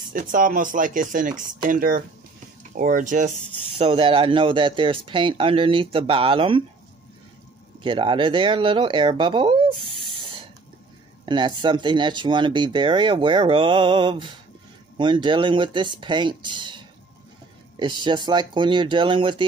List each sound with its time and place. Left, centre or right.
0.1 s speech: right
7.8 s speech: centre
11.2 s speech: centre